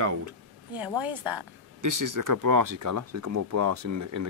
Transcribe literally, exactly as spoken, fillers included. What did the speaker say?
Gold. Yeah, why is that? This is like a brassy colour, so it's got more brass in the, in the